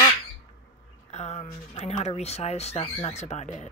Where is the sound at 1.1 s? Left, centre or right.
Left.